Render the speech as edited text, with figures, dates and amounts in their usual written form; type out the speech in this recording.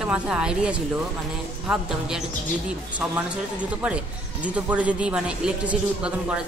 মাথায় আইডিয়া ছিল, মানে ভাবতাম যে যদি সব মানুষেরই তো জুতো পরে, জুতো পরে যদি মানে ইলেকট্রিসিটি উৎপাদন করা যায়।